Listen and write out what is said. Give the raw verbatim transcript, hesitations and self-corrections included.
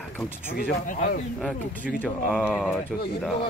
경치 죽이죠? 아, 경치 죽이죠? 아, 좋습니다.